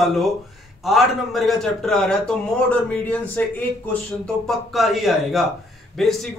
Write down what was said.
लो 8 number का chapter आ रहा है तो मोड और मीडियन से एक क्वेश्चन तो पक्का ही आएगा। बेसिक।